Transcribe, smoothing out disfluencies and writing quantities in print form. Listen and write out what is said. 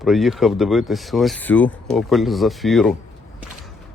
Приїхав дивитись ось цю Opel Zafira.